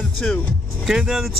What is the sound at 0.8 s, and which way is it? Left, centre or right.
Speech, centre.